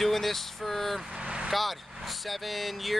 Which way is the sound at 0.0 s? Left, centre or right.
Centre.